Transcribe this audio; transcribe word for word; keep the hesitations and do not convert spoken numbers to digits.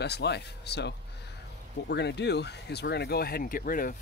Best life. So what we're gonna do is we're gonna go ahead and get rid of